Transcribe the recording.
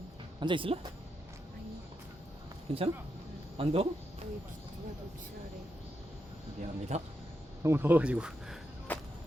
앉아 있을래? 아니. 괜찮아? 안 더워? 여기 누가 더 지랄해. 미안합니다. 너무 더워가지고.